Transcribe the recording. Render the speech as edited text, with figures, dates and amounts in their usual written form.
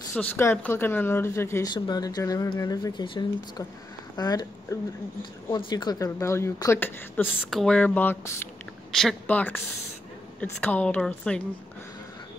Subscribe, click on the notification bell to join our notification squad. Once you click on the bell, you click the square box, check box, it's called, or thing.